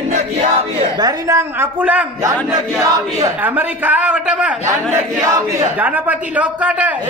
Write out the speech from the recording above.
බැරි නම් අකුලන් යන්න කියාපිය. ඇමරිකාවටම යන්න කියාපිය. ජනපති ලොක්කට.